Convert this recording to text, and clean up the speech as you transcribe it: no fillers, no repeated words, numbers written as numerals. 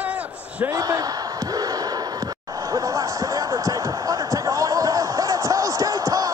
Shane With the last to the Undertaker. Undertaker fighting back, and it's Hell's Gate time.